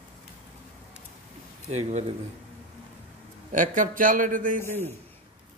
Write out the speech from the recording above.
একবারে দে। এক কাপ চাল এটা দিয়ে দিন।